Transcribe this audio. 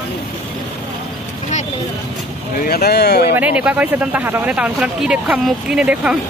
মানে এনেকুৱা কৰিছে একদম তাহাঁতৰ মানে টাউনখনত কি দেখুৱাম মোক কি নেদেখুৱাম।